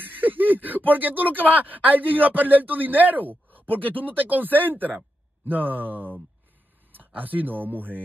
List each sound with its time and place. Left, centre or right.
0.0 s speech: right
7.2 s speech: right